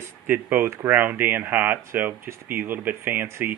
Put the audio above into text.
Did both ground and hot, so just to be a little bit fancy.